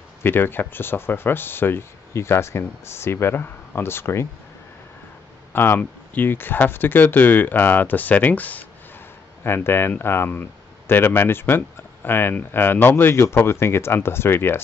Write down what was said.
Video capture software first, so you guys can see better on the screen. You have to go to the settings and then data management, and normally you'll probably think it's under 3DS.